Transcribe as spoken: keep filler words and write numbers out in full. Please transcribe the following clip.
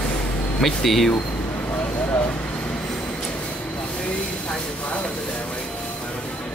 Mighty Hill.